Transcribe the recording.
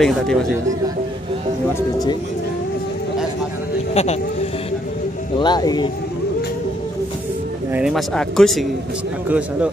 Yang tadi Mas ya. Ini Mas BJ. Kelak ini. Nah, ini Mas Agus ini, Mas Agus, halo.